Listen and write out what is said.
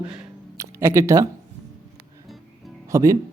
একেরটা হবে।